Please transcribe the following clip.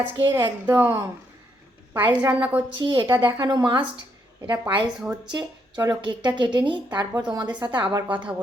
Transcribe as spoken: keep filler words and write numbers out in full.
আজকের একদম পায়েস রান্না করছি, এটা দেখানো মাস্ট। এটা পায়েস হচ্ছে, চলো কেকটা কেটে নিই, তারপর তোমাদের সাথে আবার কথা বল।